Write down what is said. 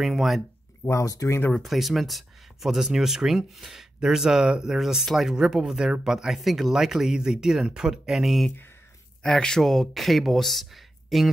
When I was doing the replacement for this new screen, there's a slight rip over there, but I think likely they didn't put any actual cables in.